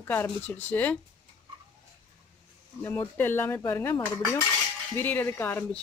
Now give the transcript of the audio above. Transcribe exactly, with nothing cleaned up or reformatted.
ஆரம்பிச்சிடுச்சு. இந்த மொட்டு எல்லாமே பாருங்க மறுபடியும் விரியறதுக்கு ஆரம்பிச்சு.